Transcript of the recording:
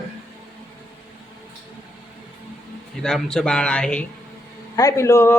इथं आमचं बाळ आहे. हाय पिलो.